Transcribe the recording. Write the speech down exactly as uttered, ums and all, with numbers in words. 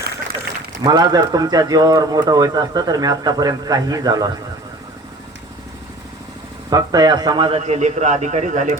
मला जर तुमच्या जीवावर मोठं व्हायचं असतं तर मी आतापर्यंत काहीही झालो असतो. फक्त या समाजाचे लेकरं अधिकारी झाले.